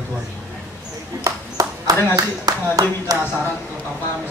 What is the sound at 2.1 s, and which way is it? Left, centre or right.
Speech, right.